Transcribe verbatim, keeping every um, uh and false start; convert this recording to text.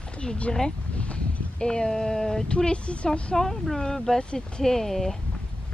Je dirais. Et euh, tous les six ensemble, bah c'était...